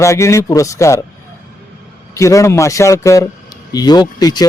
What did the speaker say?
रागिणी पुरस्कार किरण माशाळकर, योग टीचर.